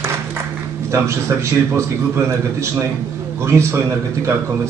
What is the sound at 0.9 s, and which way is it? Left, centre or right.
A man's voice, right.